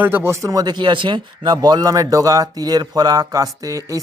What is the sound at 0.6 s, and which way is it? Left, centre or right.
Speech, right.